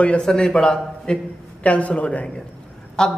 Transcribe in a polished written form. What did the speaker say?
कोई असर नहीं पड़ा, एक कैंसिल हो जाएंगे। अब।